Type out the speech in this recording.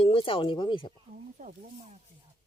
มื้อเช้านี่บ่มีสัก เอามื้อเช้าก็บ่มาค่ะ